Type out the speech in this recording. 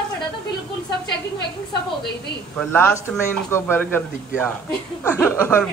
पड़ा था बिल्कुल, सब चेकिंग वेकिंग सब हो गई थी। पर लास्ट में इनको बर्गर दिख गया और।